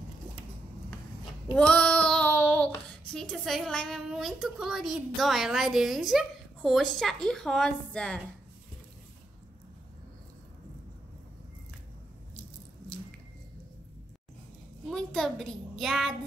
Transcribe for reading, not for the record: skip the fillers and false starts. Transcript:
Uou! Gente, essa slime é muito colorida, ó, é laranja, roxa e rosa. Muito obrigada.